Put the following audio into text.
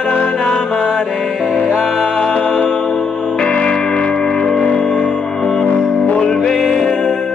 A la marea. Volver.